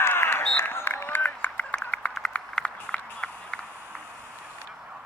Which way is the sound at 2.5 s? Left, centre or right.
Centre.